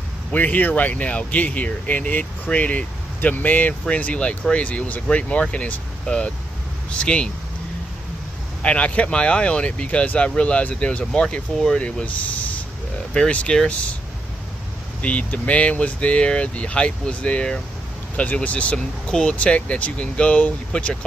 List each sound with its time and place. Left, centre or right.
0.3 s speech: left
8.6 s speech: centre
13.1 s speech: centre
15.0 s speech: left